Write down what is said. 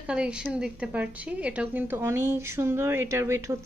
Collection দেখতে পাচ্ছি, এটাও কিন্তু অনেক সুন্দর। এটার ওয়েট হচ্ছে।